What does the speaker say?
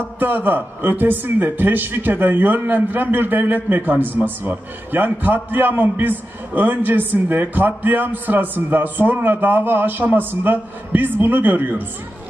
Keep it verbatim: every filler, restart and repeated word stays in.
Hatta da ötesinde teşvik eden, yönlendiren bir devlet mekanizması var. Yani katliamın biz öncesinde, katliam sırasında, sonra dava aşamasında biz bunu görüyoruz.